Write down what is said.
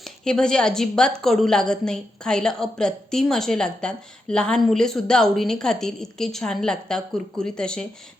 हे भजे अजिबात कडू लागत नाही, खायला अप्रतिम असे लागतात. लहान मुले सुद्धा आवडीने खातील इतके छान लागतात, कुरकुरीत असे.